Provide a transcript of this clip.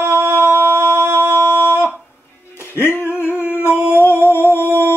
金の。